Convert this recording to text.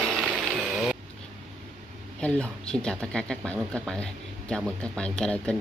Hello, xin chào tất cả các bạn luôn các bạn. Chào mừng các bạn trở lại kênh.